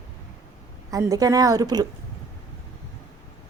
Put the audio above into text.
అందుకనే అరుపులు.